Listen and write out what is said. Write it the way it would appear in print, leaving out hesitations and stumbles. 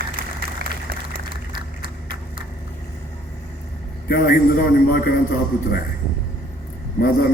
त्या हिंदूराव निंबाळकरांचा हा पुत्र आहे. माझा.